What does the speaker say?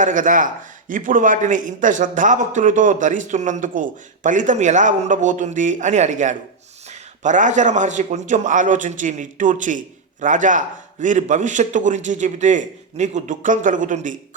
కదా, ఇప్పుడు వాటిని ఇంత శ్రద్ధాభక్తులతో ధరిస్తున్నందుకు ఫలితం ఎలా ఉండబోతుంది అని అడిగాడు. పరాశర మహర్షి కొంచెం ఆలోచించి నిట్టూర్చి, రాజా, వీరి భవిష్యత్తు గురించి చెబితే నీకు దుఃఖం కలుగుతుంది.